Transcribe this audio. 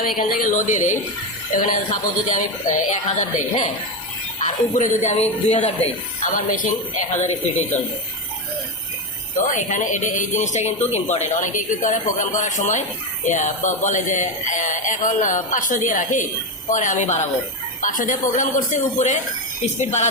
আমি এখান থেকে লো দিয়ে দিই, এখানে সাপোজ যদি আমি 1000 দেই, হ্যাঁ, আর উপরে যদি আমি 2000 দেই, আমার মেশিন 1000 স্পিডেই চলবে। তো এখানে এই জিনিসটা কিন্তু ইম্পর্টেন্ট। অনেকে কি করে, প্রোগ্রাম করার সময় বলে যে এখন 500 দিয়ে রাখি, পরে আমি বাড়াবো। 500 দিয়ে প্রোগ্রাম করছে, উপরে স্পিড বাড়া।